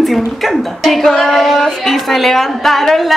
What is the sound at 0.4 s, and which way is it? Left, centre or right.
Speech, centre.